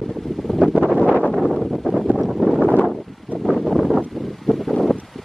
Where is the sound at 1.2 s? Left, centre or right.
Centre.